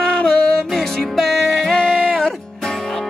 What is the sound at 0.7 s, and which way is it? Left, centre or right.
Music, centre.